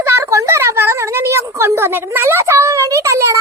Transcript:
Sir കൊണ്ടുവരാൻ പറഞ്ഞു പറഞ്ഞാൽ നീ അങ്ങ് കൊണ്ടുവന്നേക്കണം. നല്ല ചാവാൻ വേണ്ടിട്ടല്ലേടാ.